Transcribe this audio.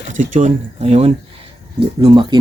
Si Chon, ayun, lumaki.